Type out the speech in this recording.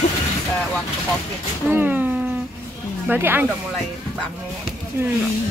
Waktu COVID itu. Berarti udah mulai bangun.